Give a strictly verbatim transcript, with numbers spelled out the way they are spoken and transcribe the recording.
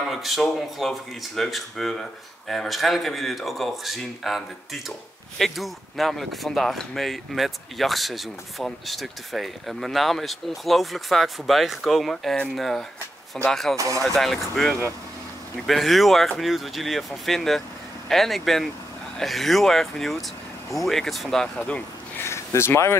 Namelijk zo ongelooflijk iets leuks gebeuren. En waarschijnlijk hebben jullie het ook al gezien aan de titel. Ik doe namelijk vandaag mee met jachtseizoen van Stuk T V. En mijn naam is ongelooflijk vaak voorbij gekomen. En uh, vandaag gaat het dan uiteindelijk gebeuren. En ik ben heel erg benieuwd wat jullie ervan vinden. En ik ben heel erg benieuwd hoe ik het vandaag ga doen. Dus Myron